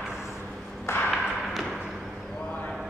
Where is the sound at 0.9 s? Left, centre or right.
Left.